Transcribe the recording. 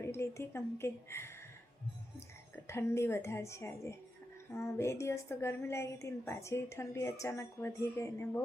લીધી, કેમ કે ઠંડી વધારે છે આજે. 2 દિવસ તો ગરમી લાગી હતી ને પાછી ઠંડી અચાનક વધી ગઈ ને બહુ.